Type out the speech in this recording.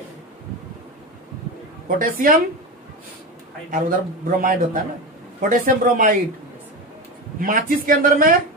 Potassium और उधर bromide होता है ना, पोटेशियम ब्रोमाइड। माचिस के अंदर में।